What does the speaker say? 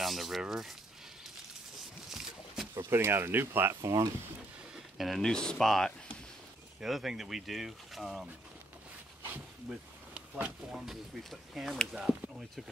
Down the river. We're putting out a new platform and a new spot. The other thing that we do with platforms is we put cameras out. Only took